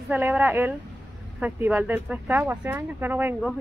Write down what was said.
Celebra el Festival del Pescado. Hace años que no vengo.